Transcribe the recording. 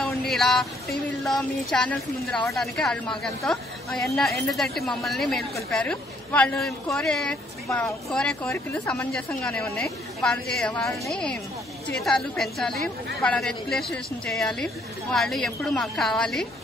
ఉండి ఇలా టీవీల్లో మీ ఛానల్స్ ముందు రావడానికి వాళ్ళు మాకెంతో ఎన్నుదట్టి మమ్మల్ని మేలుకొల్పారు. వాళ్ళు కోరే కోరికలు సమంజసంగానే ఉన్నాయి. వాళ్ళని జీతాలు పెంచాలి, వాళ్ళ రెగ్యులేషన్ చేయాలి, వాళ్ళు ఎప్పుడు మాకు కావాలి.